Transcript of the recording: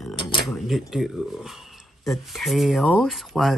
And I'm going to do the tails while